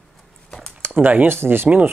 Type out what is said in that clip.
Да, единственный здесь минус.